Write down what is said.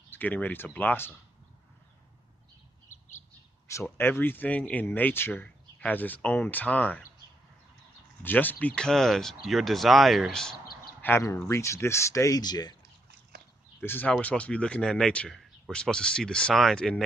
It's getting ready to blossom. So everything in nature has its own time. Just because your desires haven't reached this stage yet, this is how we're supposed to be looking at nature. We're supposed to see the signs in nature.